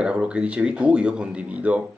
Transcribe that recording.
Era quello che dicevi tu, io condivido.